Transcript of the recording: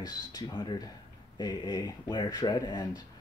Nice 200 AA wear tread and